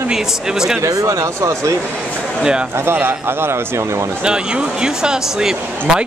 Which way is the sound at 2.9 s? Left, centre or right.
Right.